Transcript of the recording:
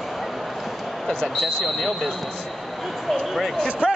That's that Jesse O'Neill business. Briggs. His press.